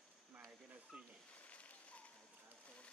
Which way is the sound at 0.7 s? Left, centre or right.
Right.